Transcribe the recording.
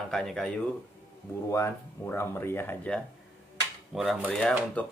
Rangkanya kayu, buruan, murah meriah aja. Murah meriah untuk